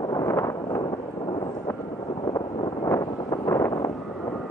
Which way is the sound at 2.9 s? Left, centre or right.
Left.